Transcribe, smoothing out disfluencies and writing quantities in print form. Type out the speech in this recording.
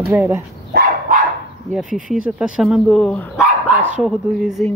Vera. E a Fifi já tá chamando o cachorro do vizinho.